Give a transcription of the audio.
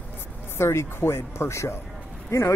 30 quid per show. You know,